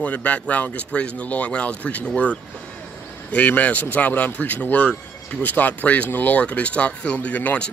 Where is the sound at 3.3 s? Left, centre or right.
Left.